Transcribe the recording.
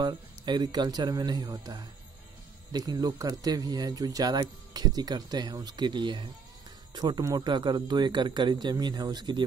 Agriculture में नहीं होता है, लेकिन लोग करते भी हैं। जो ज़्यादा खेती करते हैं उसके लिए है। छोट मोटा अगर 2 एकड़ करीब ज़मीन है उसके लिए।